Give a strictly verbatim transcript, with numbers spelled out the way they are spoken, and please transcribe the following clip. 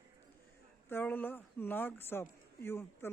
त्यावेळेला नाग साप येऊन त्याला.